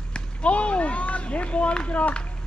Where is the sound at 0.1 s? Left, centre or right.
Left.